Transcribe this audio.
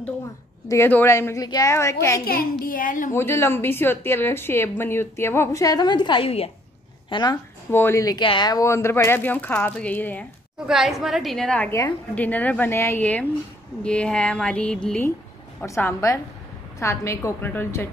दो हैं। देखिए, दो डेयरी मिल्क लेके आया और एक कैंडी। कैंडी है। वो जो लंबी सी होती है, अलग शेप बनी होती है, वो आपको शायद हमें दिखाई हुई है, है ना, वो वाली लेके आया है। वो अंदर पड़े, अभी हम खा तो यही रहे हैं। तो गाइस, हमारा डिनर आ गया है। डिनर में बने हैं ये है हमारी इडली और सांभर, साथ में कोकोनट वाली।